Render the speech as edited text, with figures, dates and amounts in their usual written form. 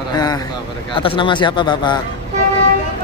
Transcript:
Nah, atas nama siapa Bapak?